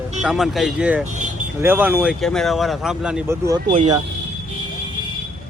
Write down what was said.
સામાન કાંઈ જે લેવાનું હોય, કેમેરાવાળા થાંભલાની બધું હતું અહીંયા.